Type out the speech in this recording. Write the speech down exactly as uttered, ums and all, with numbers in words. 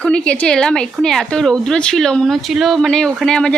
এক্ষুনি কেচে এলাম, এক্ষুনি এত রৌদ্র ছিল, মনে হচ্ছিলো মানে ওখানে আমার।